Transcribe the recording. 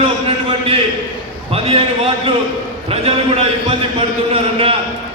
ఉన్నటువంటి 15 వార్డులు ప్రజలు కూడా ఇబ్బంది పడుతున్నారన్నా.